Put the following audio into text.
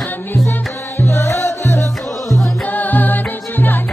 በሚሰጠኝ በክርስቶስ ሁሉን እችላለሁ።